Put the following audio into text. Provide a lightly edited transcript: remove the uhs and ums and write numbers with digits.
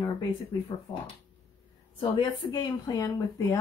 Or basically for fall. So that's the game plan with that.